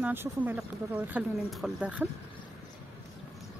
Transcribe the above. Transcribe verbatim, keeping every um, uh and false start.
نشوفوا ما يقدروا يخلوني ندخل داخل.